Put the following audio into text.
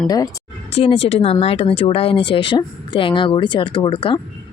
ചീനച്ചട്ടി നന്നായിട്ടൊന്ന് ചൂടായതിന് ശേഷം തേങ്ങ കൂടി ചേർത്ത് കൊടുക്കാം.